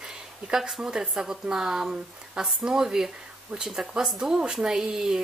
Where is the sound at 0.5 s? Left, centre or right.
Centre.